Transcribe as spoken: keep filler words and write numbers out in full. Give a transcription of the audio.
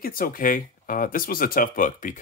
It's okay. Uh, this was a tough book because